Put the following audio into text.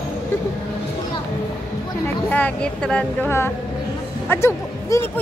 Naghagit ran duha. Adyo, dili po.